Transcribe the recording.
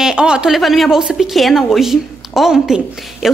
Ó, tô levando minha bolsa pequena hoje. Ontem eu